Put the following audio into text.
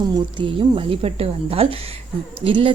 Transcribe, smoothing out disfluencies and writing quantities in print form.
மூர்த்தியையும் வழிபட்டு வந்தால் இல்ல.